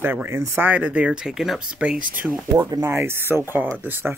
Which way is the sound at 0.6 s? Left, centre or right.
Right.